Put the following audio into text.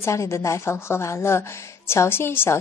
家里的奶粉喝完了，乔欣小。